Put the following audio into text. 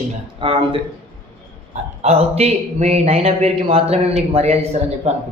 అంతే. అవుతి మీ నైనా పేరుకి మాత్రమే నీకు మర్యాద ఇస్తారని చెప్పి అనుకుంటున్నాను.